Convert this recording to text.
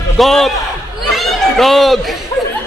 5、6。